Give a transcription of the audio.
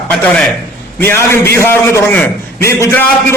മറ്റവനെ. നീ ആദ്യം ബീഹാറിൽ നിന്ന് തുടങ്ങ്, നീ ഗുജറാത്തിൽ.